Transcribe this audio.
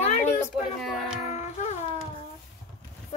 Use பண்ண போடுங்க. போறோம்.